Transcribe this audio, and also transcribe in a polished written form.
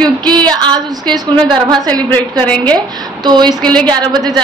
क्योंकि आज उसके स्कूल में गरबा सेलिब्रेट करेंगे, तो इसके लिए 11 बजे।